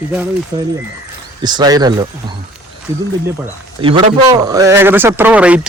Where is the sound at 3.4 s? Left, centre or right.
Centre.